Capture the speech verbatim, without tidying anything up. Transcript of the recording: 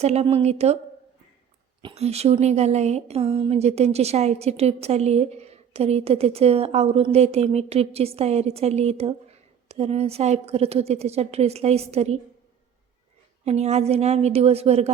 चला मग इथं शिव निघाला आहे, म्हणजे त्यांची शाळेची ट्रिप चालली आहे. तर इथं त्याचं आवरून देते मी, ट्रिपचीच तयारी चालली इथं. तर साहेब करत होते त्याच्या ड्रेसला इस्त्री. आणि आज आहे ना आम्ही दिवसभर.